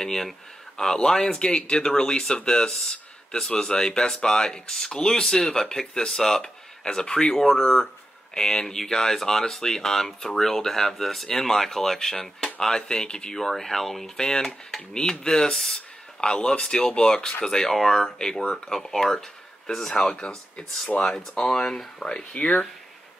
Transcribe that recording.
Opinion. Lionsgate did the release of this. This was a Best Buy exclusive. I picked this up as a pre-order, and you guys, honestly, I'm thrilled to have this in my collection. I think if you are a Halloween fan, you need this. I love steelbooks because they are a work of art. This is how it goes. It slides on right here.